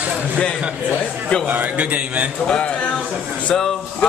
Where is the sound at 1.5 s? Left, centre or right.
Right.